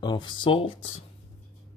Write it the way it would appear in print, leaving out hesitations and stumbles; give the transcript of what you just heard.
Of salt.